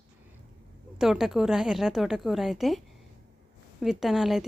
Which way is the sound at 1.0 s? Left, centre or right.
Centre.